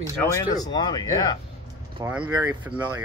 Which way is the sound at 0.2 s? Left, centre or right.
Centre.